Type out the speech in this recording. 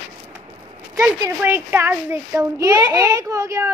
चल तेरे को एक टास्क देखता हूँ। ये एक हो गया।